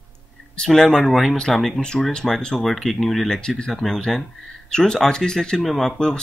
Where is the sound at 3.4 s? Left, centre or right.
Centre.